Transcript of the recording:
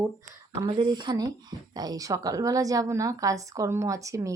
আমাদের এখানে, তাই সকালবেলা যাব না, কাজকর্ম আছে, মেয়ে।